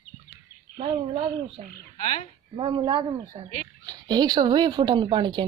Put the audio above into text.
میں ملازم حسین۔ ہیں؟ میں ملازم حسین۔ 120 فٹاں توں پاݨی چیندے۔